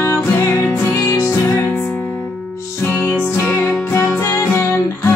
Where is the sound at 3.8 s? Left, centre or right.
Left.